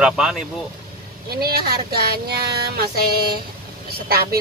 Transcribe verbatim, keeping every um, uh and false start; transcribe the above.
Berapaan, Ibu? Ini harganya masih stabil.